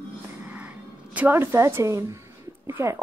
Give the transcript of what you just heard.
2 out of 13. Okay.